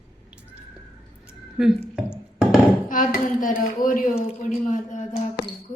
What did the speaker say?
ಆದ ನಂತರ ಓರಿಯೋ ಪುಡಿ ಮಾಡಿ ಅದು ಹಾಕಬೇಕು.